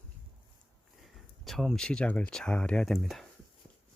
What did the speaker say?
처음 시작을 잘 해야 됩니다.